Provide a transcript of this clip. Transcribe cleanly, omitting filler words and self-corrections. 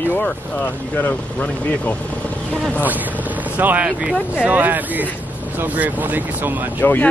You are. You got a running vehicle. Yes. Oh. So happy. So happy. So grateful. Thank you so much. Oh, you're